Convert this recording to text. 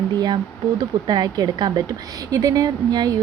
എന്ത് ചെയ്യാം, പുതു പുത്തനാക്കി എടുക്കാൻ പറ്റും. ഇതിനെ ഞാൻ.